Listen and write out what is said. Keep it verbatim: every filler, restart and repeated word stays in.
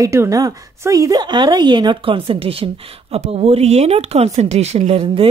டூனா ஸோ இது அரை ஏ not concentration. அப்போ ஒரு ஏ நாட் கான்சன்ட்ரேஷன்லேருந்து.